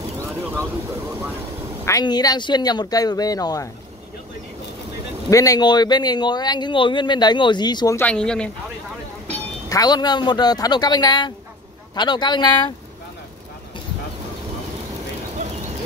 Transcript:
Anh nghĩ đang xuyên nhầm một cây vào bên rồi. Bên này ngồi, anh cứ ngồi nguyên bên đấy, ngồi dí xuống cho anh ấy nhấc lên. Tháo con một tháo đầu cáp anh ra. Tháo đầu cáp anh ra.